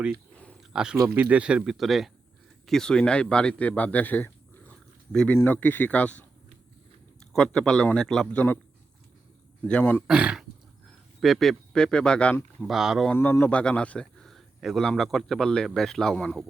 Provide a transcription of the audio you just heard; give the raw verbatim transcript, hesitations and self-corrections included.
আসলে বিদেশের ভিতরে কিছুই নাই, বাড়িতে বা দেশে বিভিন্ন কৃষিকাজ করতে পারলে অনেক লাভজনক। যেমন পেঁপে পেঁপে বাগান বা আরও অন্য অন্য বাগান আছে, এগুলো আমরা করতে পারলে বেশ লাভবান হব।